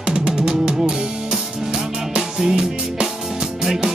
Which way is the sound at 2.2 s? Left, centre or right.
Centre.